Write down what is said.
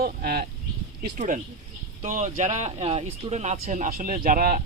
student, তো যারা student আছেন, আসলে যারা